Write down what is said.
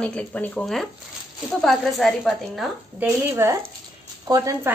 Click பண்ணிக்கோங்க. இப்போ பார்க்குற saree பார்த்தீங்கன்னா டெய்லி வேர் காட்டன்.